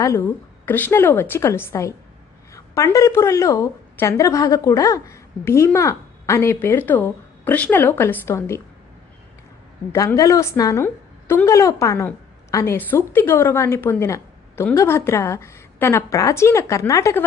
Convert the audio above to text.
కృష్ణలో వచ్చి కలుస్తాయి. పండరిపురంలో చంద్రభాగ కూడా భీమా అనే పేరుతో కృష్ణలో కలుస్తోంది. గంగలో స్నానం తుంగలో పానం అనే సూక్తి గౌరవాన్ని పొందిన తుంగభద్ర తన ప్రాచీన కర్ణాటక.